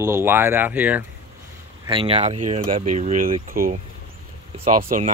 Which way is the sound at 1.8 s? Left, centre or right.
Right.